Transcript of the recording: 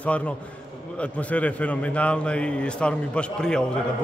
Stvarno, atmosfera je fenomenalna i stvarno mi baš prija ovde da.